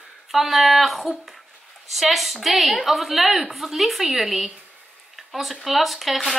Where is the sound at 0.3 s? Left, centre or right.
Centre.